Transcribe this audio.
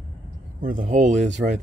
Where the hole is right